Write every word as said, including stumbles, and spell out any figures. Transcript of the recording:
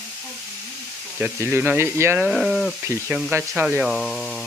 Cho chỉ lư nó ít ít đó, phì chân cái cha liò.